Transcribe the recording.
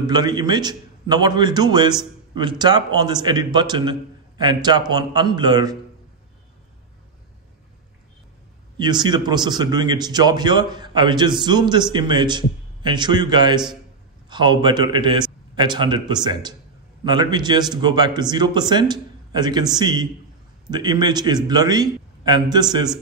Blurry image. Now what we'll do is we'll tap on this edit button and tap on unblur. You see the processor doing its job here. I will just zoom this image and show you guys how better it is at 100%. Now let me just go back to 0%. As you can see, the image is blurry and this is